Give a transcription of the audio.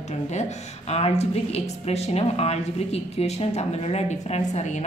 Algebraic എക്സ്പ്രഷനും algebraic ഇക്വേഷനും തമ്മിലുള്ള difference അറിയണം.